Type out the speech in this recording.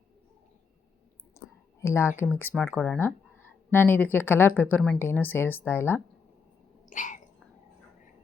ಎಲ್ಲ ಹಾಕಿ ಮಿಕ್ಸ್ ಮಾಡ್ಕೊಳ್ಳೋಣ. ನಾನು ಇದಕ್ಕೆ ಕಲರ್ ಪೆಪ್ಪರ್ಮೆಂಟ್ ಏನೂ ಸೇರಿಸ್ತಾ ಇಲ್ಲ.